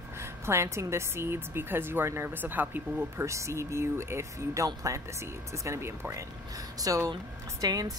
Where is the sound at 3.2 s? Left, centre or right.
Right.